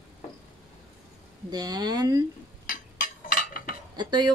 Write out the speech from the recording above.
Then, ito yung